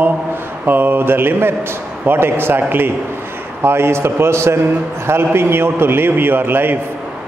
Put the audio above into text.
The limit, what exactly is the person helping you to live your life.